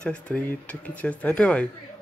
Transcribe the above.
Stričekića, aj pevaj.